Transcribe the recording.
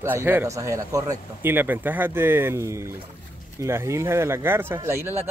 La isla Tasajera, correcto. Y las ventajas de las Islas de las Garzas. La isla de las